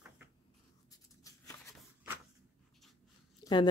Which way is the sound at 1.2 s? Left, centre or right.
Centre.